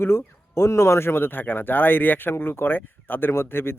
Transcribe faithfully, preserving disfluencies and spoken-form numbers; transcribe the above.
অন্য মানুষের মধ্যে থাকে না। যারা এই রিয়াকশানগুলো করে তাদের মধ্যে।